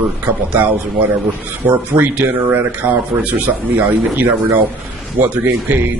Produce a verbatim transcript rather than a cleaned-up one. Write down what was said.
A couple thousand, whatever, or a free dinner at a conference or something. You know, you, you never know what they're getting paid.